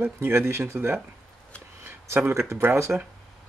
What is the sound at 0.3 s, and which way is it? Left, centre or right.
Speech, right.